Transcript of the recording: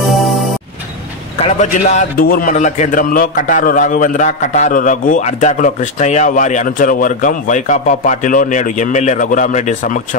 కడప జిల్లా దువ్వూరు మండల కేంద్రంలో కటారు రాఘవేంద్ర, కటారు రఘు, అర్ధాకుల కృష్ణయ్య వారి అనుచర వర్గం వైకాపా పార్టీలో నేడు ఎమ్మెల్యే రఘురామరెడ్డి సమక్షంలో.